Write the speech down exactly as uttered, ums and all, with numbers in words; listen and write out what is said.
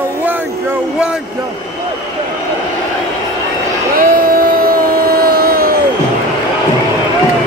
Wanker, wanker. Oh!